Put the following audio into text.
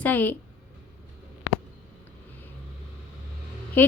आहे. हे.